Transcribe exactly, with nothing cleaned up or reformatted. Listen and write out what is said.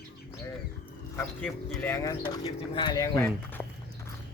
เออทำคลิปกี่แรงนะทำคลิปสิบห้าแรงไป อืม